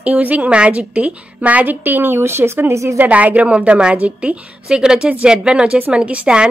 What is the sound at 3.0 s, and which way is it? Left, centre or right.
A woman's voice, right.